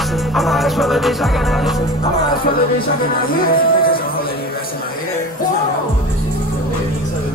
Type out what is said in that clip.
I'm a ass full of this, I cannot listen. I'm a ass full of this, I cannot hear. Because I'm holding rest in my ear.